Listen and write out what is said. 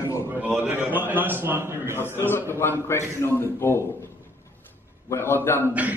Well, I do have Last one. Here we go. I've still got the one question on the board. Well, I've done.